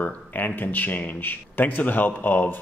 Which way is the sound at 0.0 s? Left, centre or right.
Left.